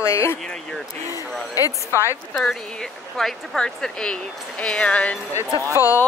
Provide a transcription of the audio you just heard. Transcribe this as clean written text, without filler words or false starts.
You know Europeans are right. It's 5:30, flight departs at 8, and it's a full